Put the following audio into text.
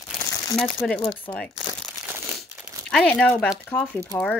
And that's what it looks like. I didn't know about the coffee part.